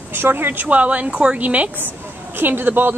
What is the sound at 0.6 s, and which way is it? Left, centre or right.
A woman's voice, right.